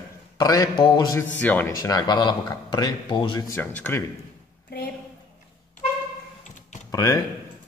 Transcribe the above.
Preposizioni. Senai, guarda la bocca. Preposizioni. Scrivi. Pre. Pre.